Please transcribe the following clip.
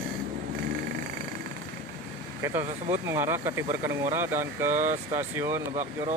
Kereta tersebut mengarah ke Tiber Kadungora dan ke stasiun Lebak Jero.